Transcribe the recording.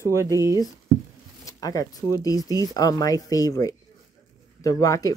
Two of these. I got two of these. These are my favorite. The Rocket.